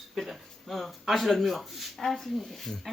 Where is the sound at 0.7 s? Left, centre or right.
Centre.